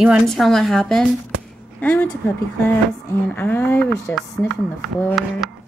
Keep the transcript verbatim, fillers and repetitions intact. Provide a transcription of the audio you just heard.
You want to tell them what happened? I went to puppy class and I was just sniffing the floor.